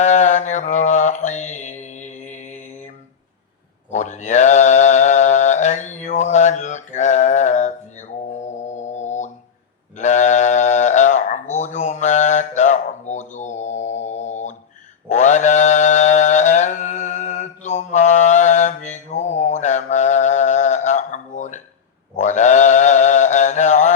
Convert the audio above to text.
الرحيم. قل يا أيها الكافرون لا أعبد ما تعبدون ولا أنتم عابدون ما أعبد ولا أنا.